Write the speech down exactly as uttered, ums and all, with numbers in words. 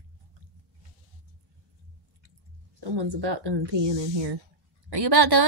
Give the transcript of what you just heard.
Someone's about done peeing in here. Are you about done?